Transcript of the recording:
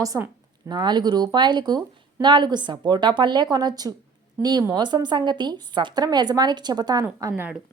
మోసం. 4 రూపాయలకు 4 సపోటా పళ్ళే కొనొచ్చు. నీ మోసం సంగతి సత్రం యజమానికి చెబుతాను అన్నాడు.